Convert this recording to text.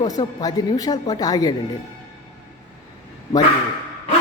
కోసం 10 నిమిషాల పాటు ఆగాడండి. మరి.